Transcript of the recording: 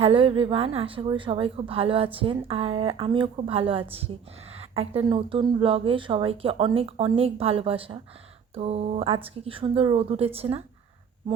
Hello everyone, আশা করি সবাই খুব ভালো আছেন আর আমিও খুব ভালো আছি। একটা নতুন ব্লগে সবাইকে অনেক অনেক ভালোবাসা। তো আজকে কি সুন্দর রোদ উঠেছে না?